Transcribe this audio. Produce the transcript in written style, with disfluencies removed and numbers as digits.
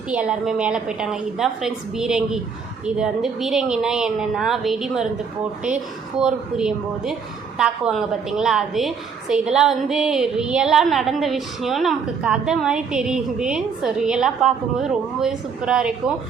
எல்லாருமே மேலே போயிட்டாங்க. இதுதான் ஃப்ரெண்ட்ஸ் பீரங்கி. இது வந்து பீரங்கினா என்னென்னா, வெடி மருந்து போட்டு போர் புரியும் போது தாக்குவாங்க பார்த்தீங்களா, அது. ஸோ இதெல்லாம் வந்து ரியலாக நடந்த விஷயம், நமக்கு கதை மாதிரி தெரியுது. ஸோ ரியலாக பார்க்கும்போது ரொம்பவே சூப்பராக இருக்கும்.